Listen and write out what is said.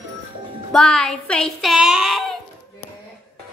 Bye, face.